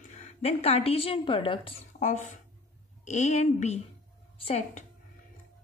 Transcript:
Then Cartesian products of A and B set.